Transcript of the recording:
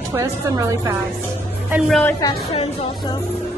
Twists and really fast. And really fast turns also.